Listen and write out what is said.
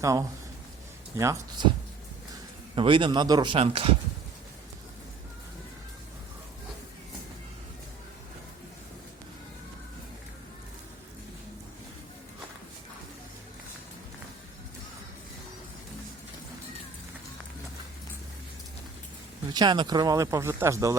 Цікаво. Як тут? Вийдемо на Дорошенка. Звичайно, Крива Липа вже теж далеко.